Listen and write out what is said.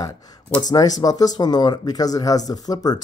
What's nice about this one though, because it has the flipper